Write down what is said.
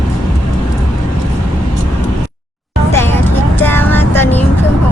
แสงอาทิตย์จ้ามากตอนนี้เพิ่ง